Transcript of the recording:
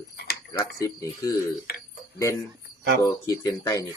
หลัก10นี่คือเด่น ครับ ตัวขีดเส้นใต้นี่